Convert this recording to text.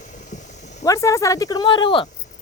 वर सरा सरा तिकडं मोर हो.